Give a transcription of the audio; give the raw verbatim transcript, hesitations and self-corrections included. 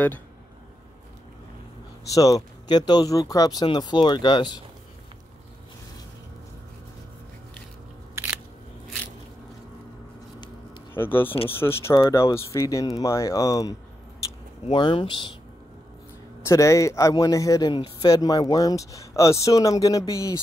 So get those root crops in the floor, guys. There goes some Swiss chard I was feeding my um worms. Today I went ahead and fed my worms. Uh, soon I'm gonna be